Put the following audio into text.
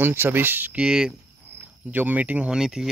उन सभी की जो मीटिंग होनी थी।